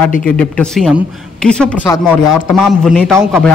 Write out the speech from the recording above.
Party के deputy CM Keshav Prasad Maurya और तमाम नेताओं का बयान।